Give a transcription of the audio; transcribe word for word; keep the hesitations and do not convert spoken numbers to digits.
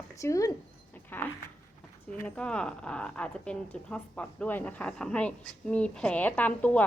ชื้นนะคะ อับชื้นแล้วก็อาจจะเป็นจุด hotspot ด้วยนะคะทำให้มีแผลตามตัว